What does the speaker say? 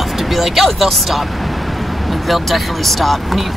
To be like, oh, they'll stop. Like, they'll definitely stop. And you